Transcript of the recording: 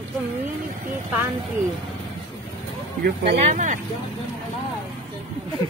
Community Pantry. Sige po. Salamat.